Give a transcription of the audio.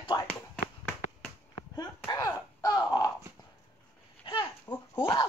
Fight.